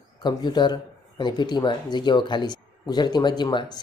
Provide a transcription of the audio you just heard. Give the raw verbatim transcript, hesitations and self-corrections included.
Computer અને પીટીમાં જગ્યાઓ ખાલી છે. ગુજરાતી માધ્યમમાં.